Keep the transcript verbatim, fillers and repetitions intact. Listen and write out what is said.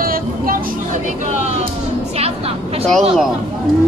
刚出的那个虾子呢？虾子呢？嗯。